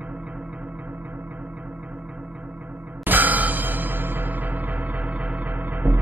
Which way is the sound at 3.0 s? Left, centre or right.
Right.